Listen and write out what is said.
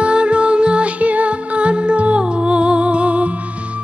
Arongahia anō.